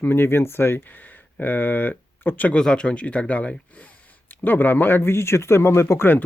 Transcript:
Mniej więcej od czego zacząć i tak dalej. Dobra, jak widzicie, tutaj mamy pokrętło.